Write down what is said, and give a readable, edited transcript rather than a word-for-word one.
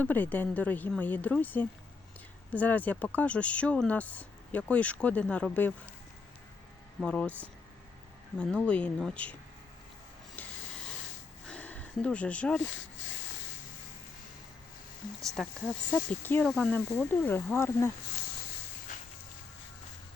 Добрий день, дорогі мої друзі. Зараз я покажу, що у нас, якої шкоди наробив мороз минулої ночі. Дуже жаль. Ось таке все пікіроване було, дуже гарне.